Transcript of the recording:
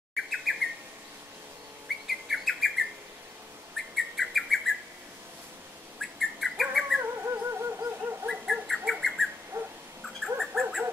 (no speech)